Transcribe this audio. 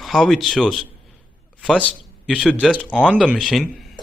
How it shows? First, you should just on the machine.